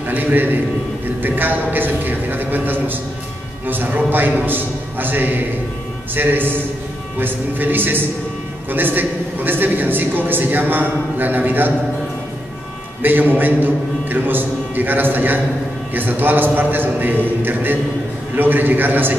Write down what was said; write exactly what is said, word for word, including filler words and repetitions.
La libre de, del pecado, que es el que al final de cuentas nos, nos arropa y nos hace seres pues infelices. Con este, con este villancico que se llama La Navidad, bello momento, queremos llegar hasta allá y hasta todas las partes donde internet logre llegar la señal.